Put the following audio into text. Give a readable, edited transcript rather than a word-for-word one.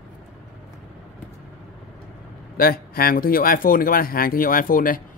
Đây, hàng của thương hiệu iPhone này các bạn, hàng thương hiệu iPhone đây.